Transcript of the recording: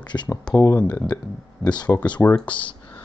Traditional Poland, this focus works.